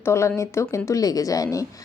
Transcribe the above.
তলানিতেও কিন্তু লেগে যায়নি।